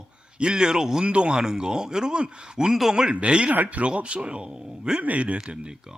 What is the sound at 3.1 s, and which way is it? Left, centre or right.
Speech, right.